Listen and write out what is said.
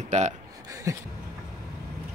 That.